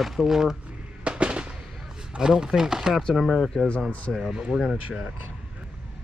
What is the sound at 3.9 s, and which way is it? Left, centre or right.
Speech, left.